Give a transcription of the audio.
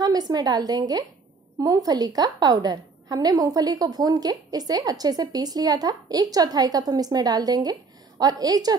हम इसमें डाल देंगे मूंगफली का पाउडर। हमने मूंगफली को भून के इसे अच्छे से पीस लिया था। 1/4 कप हम इसमें डाल देंगे और 1/4।